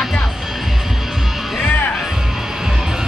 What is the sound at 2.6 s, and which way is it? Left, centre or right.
Music, centre.